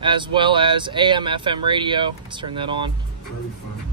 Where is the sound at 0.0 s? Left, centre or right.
Centre.